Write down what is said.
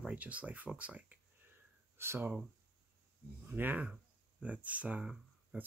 Righteous life looks like. So, yeah, that's